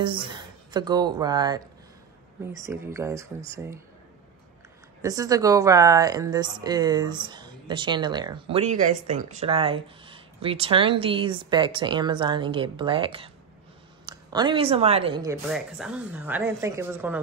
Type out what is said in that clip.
Is the gold rod. Let me see if you guys can see. This is the gold rod and this is the chandelier. What do you guys think? Should I return these back to Amazon and get black? Only reason why I didn't get black, because I don't know. I didn't think it was going to